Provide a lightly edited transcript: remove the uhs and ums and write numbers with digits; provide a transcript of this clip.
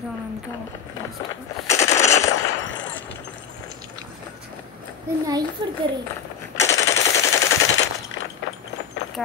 എനിക്ക് നൈഫ് എടുത്തെറി.